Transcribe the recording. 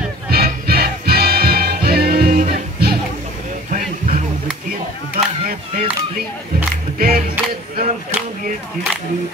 When I was a kid, about 3:30, my daddy said, "Son, come here to me."